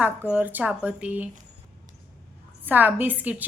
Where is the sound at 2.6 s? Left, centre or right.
Right.